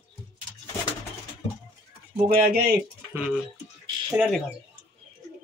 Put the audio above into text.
वो गया क्या एक? इधर दिखा दे।